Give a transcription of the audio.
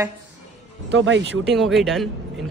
तो भाई शूटिंग हो गई डन।